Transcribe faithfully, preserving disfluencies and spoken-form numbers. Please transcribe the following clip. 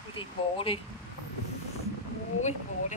ดูดิโบเลย โอ้ยโบเลย